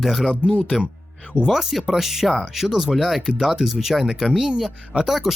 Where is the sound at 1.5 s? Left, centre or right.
Centre.